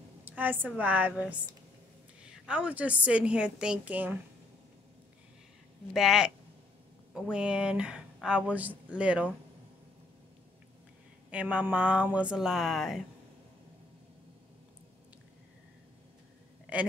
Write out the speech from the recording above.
Hi, survivors. I was just sitting here thinking back when I was little and my mom was alive and